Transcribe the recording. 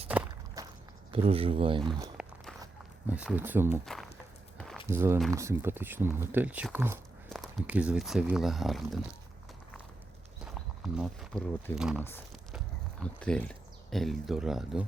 Проживаємо ось у цьому зеленому симпатичному готельчику, який зветься Віла Гарден. Навпроти у нас готель Ельдорадо.